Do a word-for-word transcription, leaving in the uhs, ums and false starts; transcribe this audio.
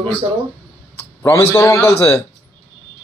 Promise करो uncle से।